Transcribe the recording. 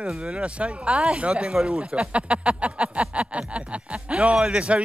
Donde no las hay. Ay. No tengo el gusto. No, el desabitual.